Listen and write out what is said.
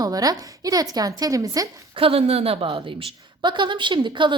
Olarak iletken telimizin kalınlığına bağlıymış. Bakalım şimdi kalın.